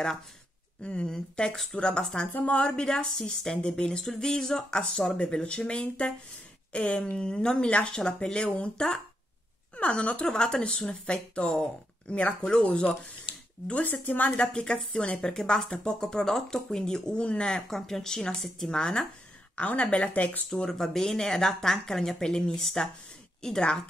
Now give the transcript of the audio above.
Texture abbastanza morbida, si stende bene sul viso, assorbe velocemente, non mi lascia la pelle unta, ma non ho trovato nessun effetto miracoloso. 2 settimane d'applicazione perché basta poco prodotto, quindi un campioncino a settimana. Ha una bella texture, va bene, adatta anche alla mia pelle mista. Idrata.